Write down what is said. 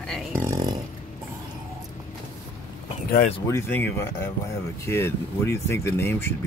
Guys, what do you think if I have a kid? What do you think the name should be?